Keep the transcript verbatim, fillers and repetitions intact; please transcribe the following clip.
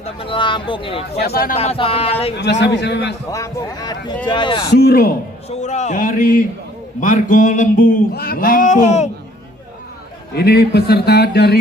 Teman Lampung ini. Siapa nama sapinya? Nama sapi siapa, Mas? Lampung Adijaya. Suro. Suro. Dari Margo Lembu, Lampung. Ini peserta dari